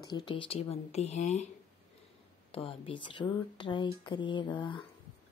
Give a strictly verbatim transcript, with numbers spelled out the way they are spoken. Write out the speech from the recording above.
ही tasty बनती हैं, तो आप भी ज़रूर ट्राई करिएगा।